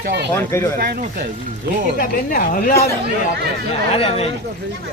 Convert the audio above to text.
Phone કર્યો. કાંઈ નો થાય. બેનને હલાવીએ આપણે. હારે.